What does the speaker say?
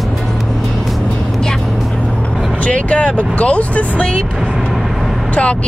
Yeah. Jacob goes to sleep talking.